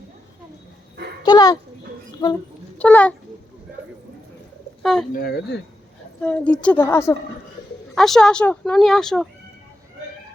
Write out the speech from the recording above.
চলে আয়, চলে আয়। হ্যাঁ হ্যাঁ, দিচ্ছে তো, আসো আসো আসো ননি আসো।